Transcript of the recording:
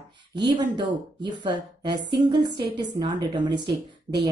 Even though if a single state is non-deterministic, the